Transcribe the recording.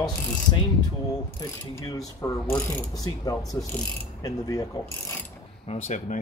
Also the same tool that you use for working with the seatbelt system in the vehicle. I also have a nice